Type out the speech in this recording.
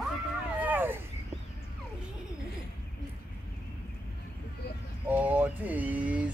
Oh, geez.